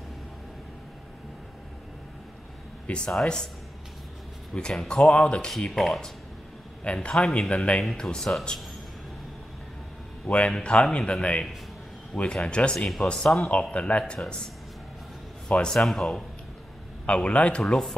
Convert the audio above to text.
Besides, we can call out the keyboard and type in the name to search. When typing the name, we can just input some of the letters. For example, I would like to look for